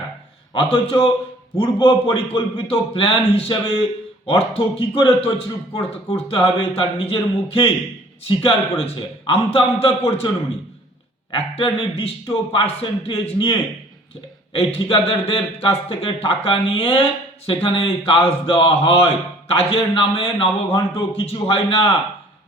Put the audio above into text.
অথচ পূর্ব পরিকল্পিত প্ল্যান হিসাবে অর্থ কি করে তছরূপ করতে হবে তার নিজের মুখেই স্বীকার করেছে। আমতা আমতা করছেন উনি। একটা নির্দিষ্ট পার্সেন্টেজ নিয়ে এই ঠিকাদারদের কাছ থেকে টাকা নিয়ে সেখানে কাজ দেওয়া হয়। কাজের নামে নবঘণ্ট কিছু হয় না।